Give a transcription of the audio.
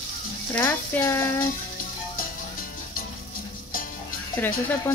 Gracias. Pero eso se pone.